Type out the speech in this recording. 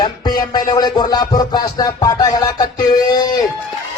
MP MLAಗಳಿಗೆ Gurlapur ಕ್ರಾಸ್ನಾಗ ಪಾಠ ಹೇಳಾಕತ್ತೀವಿ.